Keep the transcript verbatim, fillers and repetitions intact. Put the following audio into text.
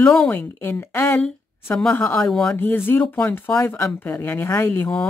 Flowing in L سماها I one هي صفر فاصلة خمسة أمبير، يعني هاي اللي هون.